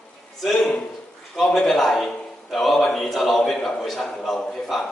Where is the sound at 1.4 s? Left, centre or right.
Centre.